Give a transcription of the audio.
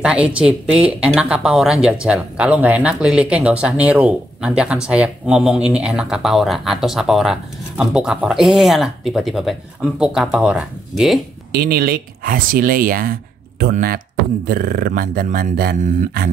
Kita icipi enak apa ora jajal. Kalau nggak enak liliknya nggak usah niru. Nanti akan saya ngomong ini enak apa ora atau siapa ora, empuk apa ora. Iyalah tiba-tiba baik. Empuk apa ora. Nggih. Ini lik hasilnya ya, donat bunder mandan-mandan.